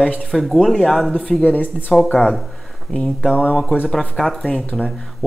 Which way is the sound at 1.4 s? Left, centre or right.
Left.